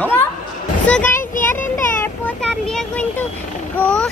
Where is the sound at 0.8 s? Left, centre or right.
Centre.